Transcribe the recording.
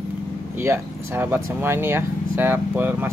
Iya, sahabat semua, ini ya, saya